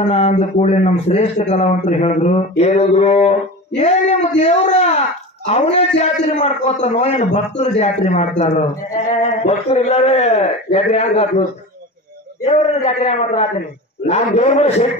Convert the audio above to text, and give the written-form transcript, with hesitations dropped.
ಅಂದ ಕೂಡಲೇ ನಮ್ಮ ಶ್ರೇಷ್ಠ ಕಲಾವಂತರು ಹೇಳಿದ್ರು. ಏನಂದ್ರು? ಏನ್ ನಿಮ್ಮ ದೇವ್ರ ಅವನೇ ಜಾತ್ರೆ ಮಾಡ್ಕೋತಾನೋ ಏನ್ ಭಕ್ತರು ಜಾತ್ರೆ ಮಾಡ್ತಾರೋ? ಭಕ್ತರು ಇಲ್ಲಾರೆ ಜಾತ್ರೆ ಹೆಂಗ? ದೇವರ ಜಾತ್ರೆ ಮಾಡ್ತಾರ. ನಾನ್ ದೇವ್ರ ಶಕ್ತಿ.